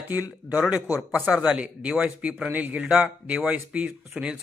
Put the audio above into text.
त्यातील दरोडेखोर पसार झाले. DYSP Pranil Gilda, DYSP Sunil.